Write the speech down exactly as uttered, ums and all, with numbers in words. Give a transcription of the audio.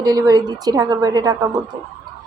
Delivery দিচ্ছি ঢাকার বাইরে, ঢাকার মধ্যে।